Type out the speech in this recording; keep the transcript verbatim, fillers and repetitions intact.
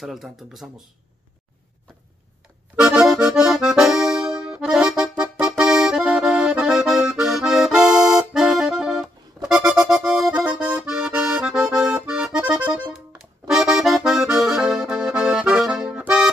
Estar al tanto. Empezamos.